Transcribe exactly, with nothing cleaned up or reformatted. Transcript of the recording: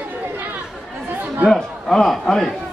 Bien, voilà, allez.